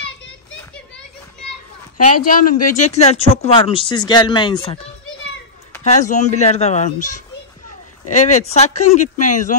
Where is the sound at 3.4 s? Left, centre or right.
Centre.